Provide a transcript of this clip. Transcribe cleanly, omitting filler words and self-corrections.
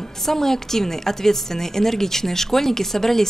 Самые активные, ответственные, энергичные школьники собрались.